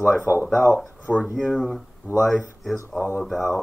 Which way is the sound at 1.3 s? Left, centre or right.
Centre.